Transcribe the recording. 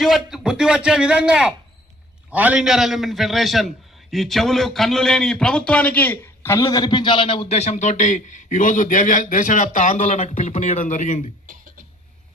బుద్ధి వచ్చే విధంగా all India railwaymen federation ఈ చెవులు కళ్ళు లేని ఈ ప్రభుత్వానికి కళ్ళు తెరిపించాలనే ఉద్దేశంతో ఈరోజు దేశవ్యాప్త ఆందోళనకు పిలుపునియడం జరిగింది.